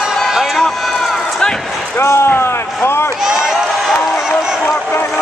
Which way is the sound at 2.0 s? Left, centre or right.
Left.